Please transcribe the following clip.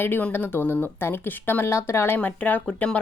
ID ഉണ്ടെന്ന് തോന്നുന്നു. തനിക്കിഷ്ടമല്ലാത്തൊരാളെ മറ്റൊരാൾ കുറ്റം.